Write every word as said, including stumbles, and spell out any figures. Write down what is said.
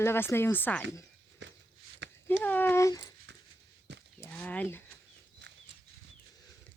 Labas na yung sun. Yan. Yan.